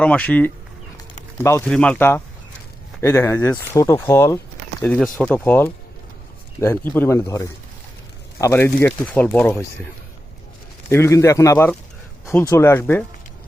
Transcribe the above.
মাসি বাউথ্রি মালটা, এই দেখেন, এই যে ছোট ফল, এদিকে ছোট ফল, দেখেন কি পরিমাণে ধরে। আবার এইদিকে একটু ফল বড় হয়েছে। এগুলো কিন্তু এখন আবার ফুল চলে আসবে।